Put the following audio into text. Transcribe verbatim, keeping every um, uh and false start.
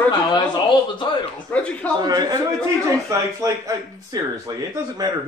Somehow has all the titles. Reggie Collins. All right, and with T J Sykes, like, I, seriously, it doesn't matter.